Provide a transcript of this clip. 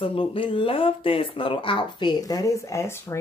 Absolutely love this little outfit. That is Asrina.